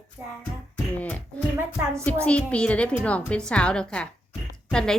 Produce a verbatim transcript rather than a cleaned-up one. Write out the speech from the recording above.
จ้า เนี่ย นี่มาตำ สิบสี่ปีแล้วได้อพี่น้องเป็นสาวแล้วค่ะท่านใด